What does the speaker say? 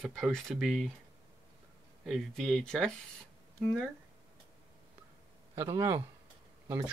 Supposed to be a VHS in there? I don't know. Let me